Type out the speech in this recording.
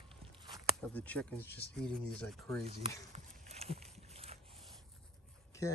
Have the chickens just eating these like crazy. Okay.